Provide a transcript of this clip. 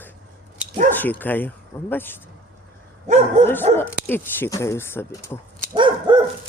І чекаю. Вон, бачите? Зайшла і чекаю собі. О.